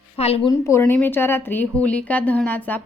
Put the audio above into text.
फाल्गुन पौर्णिमेच्या रात्री होलिका दहनाचा.